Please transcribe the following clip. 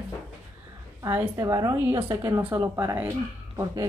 A este varón, y yo sé que no solo para él, porque